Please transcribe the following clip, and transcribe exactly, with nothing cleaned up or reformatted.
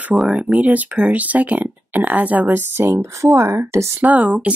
four meters per second. And as I was saying before, the slope is